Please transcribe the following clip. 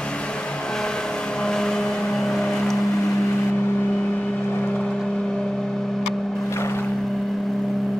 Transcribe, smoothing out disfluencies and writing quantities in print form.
(no speech)